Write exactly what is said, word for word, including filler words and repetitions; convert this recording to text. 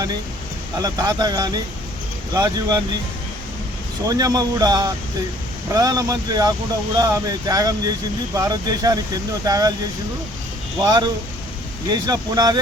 కానీ వాళ్ళ తాత కానీ రాజీవ్ గాంధీ, సోనియమ్మ కూడా ప్రధానమంత్రి కాకుండా కూడా ఆమె త్యాగం చేసింది. భారతదేశానికి ఎన్నో త్యాగాలు చేసిండ్రు. వారు చేసిన పునాదే.